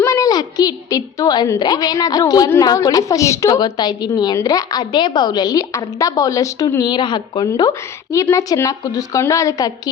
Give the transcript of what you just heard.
ಮನೇಲಿ ಅಕ್ಕಿ ಹಿಟ್ಟಿತ್ತು ಅಂದರೆ ನೀವೇನಾದರೂ ಒಂದು ಬೌಲ್ ಫಸ್ಟ್ ತಗೋತಾ ಇದ್ದೀನಿ ಅಂದರೆ ಅದೇ ಬೌಲಲ್ಲಿ ಅರ್ಧ ಬೌಲಷ್ಟು ನೀರು ಹಾಕ್ಕೊಂಡು ನೀರನ್ನ ಚೆನ್ನಾಗಿ ಕುದಿಸ್ಕೊಂಡು ಅದಕ್ಕೆ ಅಕ್ಕಿ.